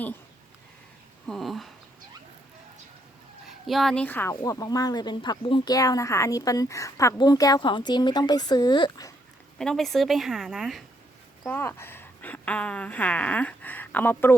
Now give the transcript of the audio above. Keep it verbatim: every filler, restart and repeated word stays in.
ยอดนี่ขาวอวบมากๆเลยเป็นผักบุ้งแก้วนะคะ อันนี้เป็นผักบุ้งแก้วของจริงไม่ต้องไปซื้อ ไม่ต้องไปซื้อไปหานะ ก็ หาเอามาปลูก